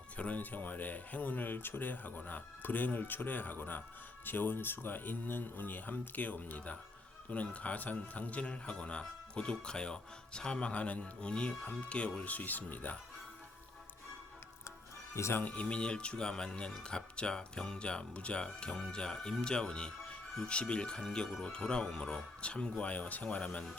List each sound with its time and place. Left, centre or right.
0.2 s speech: left
15.3 s speech: left
15.5 s speech: left
22.4 s speech: left